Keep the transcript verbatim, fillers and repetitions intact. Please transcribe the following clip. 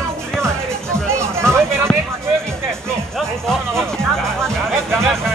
Robert, nächste Möglichkeit. So. Ja,